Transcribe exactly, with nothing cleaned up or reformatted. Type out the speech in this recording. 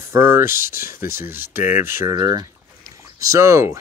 First, this is Dave Shurter. So,